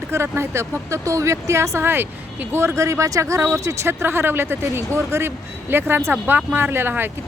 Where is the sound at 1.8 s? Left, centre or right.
Right.